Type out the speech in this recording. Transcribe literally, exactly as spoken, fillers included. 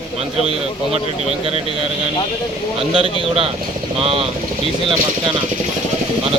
మంత్రి కోమటిరెడ్డి వెంకట్రెడ్డి గారు కానీ అందరికీ కూడా మా బీసీల పక్షాన మన.